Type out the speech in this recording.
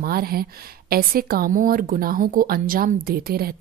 हैं, ऐसे कामों और गुनाहों को अंजाम देते रहते।